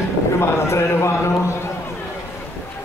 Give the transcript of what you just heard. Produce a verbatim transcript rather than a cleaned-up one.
Kdo má natrénováno.